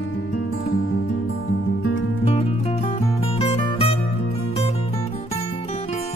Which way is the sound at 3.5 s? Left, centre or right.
Left.